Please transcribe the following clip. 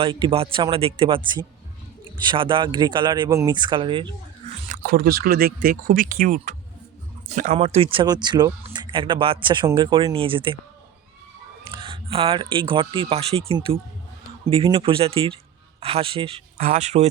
একটি বাচ্চা আমরা দেখতে পাচ্ছি, সাদা, গ্রে কালার এবং মিক্স কালারের। খরগোশগুলো দেখতে খুবই কিউট। আমার তো ইচ্ছা করছিল একটা বাচ্চা সঙ্গে করে নিয়ে যেতে। আর এই ঘরটির পাশেই কিন্তু বিভিন্ন প্রজাতির হাঁস রয়েছে।